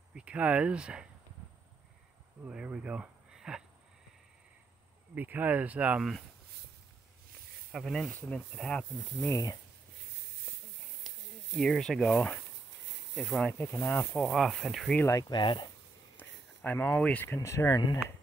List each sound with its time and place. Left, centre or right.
0.1 s speech: centre
2.5 s speech: centre
5.1 s speech: right
7.7 s speech: centre
9.3 s speech: left
11.1 s snake: centre
12.1 s speech: centre
13.8 s speech: left
14.2 s speech: centre
15.0 s speech: left
15.3 s speech: left
16.2 s a sound: left
17.3 s speech: left